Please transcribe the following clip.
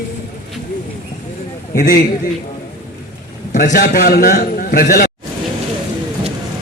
ఇది ప్రజాపాలన, ప్రజల.